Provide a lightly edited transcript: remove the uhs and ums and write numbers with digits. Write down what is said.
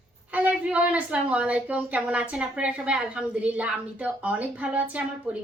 Hello everyone, আসসালামু আলাইকুম। কেমন আছেন আপনারা সবাই? আলহামদুলিল্লাহ, আমি তো অনেক ভালো আছি। আমার পরিবার।